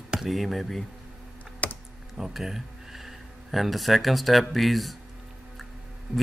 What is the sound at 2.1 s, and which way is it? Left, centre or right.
Speech, centre.